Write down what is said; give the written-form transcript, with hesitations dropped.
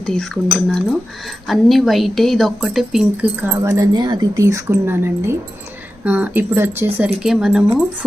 తీసుకుంటున్నాను. అన్నీ వైటే, ఇది ఒక్కటే పింక్ కావాలనే అది తీసుకున్నానండి. ఇప్పుడు వచ్చేసరికి మనము.